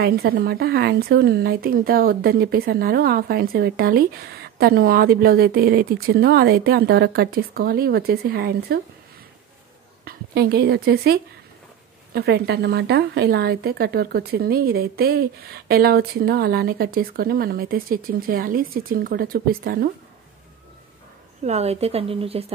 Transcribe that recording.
Hands అన్నమాట. Hands నన్నైతే ఇంత వద్దని చెప్పేసి అన్నారు, హాఫ్ హ్యాండ్స్ పెట్టాలి. తను ఆది బ్లౌజ్ అయితే ఏదైతే ఇచ్చిందో అదైతే అంతవరకు కట్ చేసుకోవాలి. ఇవి వచ్చేసి హ్యాండ్స్. ఇంకా ఇది వచ్చేసి ఫ్రంట్ అన్నమాట. ఇలా అయితే కట్ వర్క్ వచ్చింది. ఇదైతే ఎలా వచ్చిందో అలానే కట్ చేసుకొని మనమైతే స్టిచ్చింగ్ చేయాలి. స్టిచ్చింగ్ కూడా చూపిస్తాను. లాగ్ అయితే కంటిన్యూ చేస్తాను.